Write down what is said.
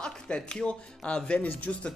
Fakte, tio venis ĝuste.